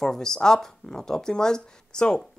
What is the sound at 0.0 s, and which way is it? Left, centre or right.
Speech, centre.